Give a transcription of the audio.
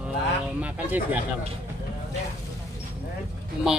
Makan sih biasa, Mas.